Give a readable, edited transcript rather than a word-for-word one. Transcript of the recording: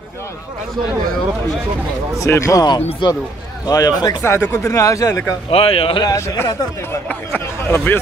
C'est bon. مازالوا. هيا. هذاك الساعة كنت درنا عجالك. هيا. غير هضرتي. ربي.